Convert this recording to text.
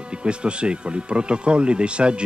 Di questo secolo, i protocolli dei saggi.